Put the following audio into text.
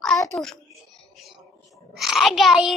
Hi guys.